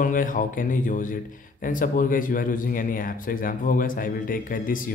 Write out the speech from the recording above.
Guys, how can you use it? Then suppose guys you are using any app. So example guys, I will take guys this.